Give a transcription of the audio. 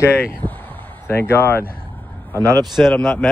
Okay, thank God. I'm not upset, I'm not mad.